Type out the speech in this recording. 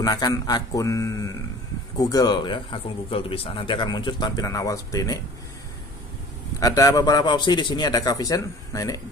Gunakan akun Google ya, akun Google itu bisa. Nanti akan muncul tampilan awal seperti ini. Ada beberapa opsi di sini, ada Cavision. Nah, ini.